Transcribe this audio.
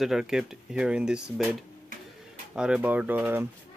That are kept here in this bed are about